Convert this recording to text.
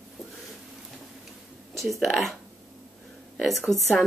Which is there. It's called San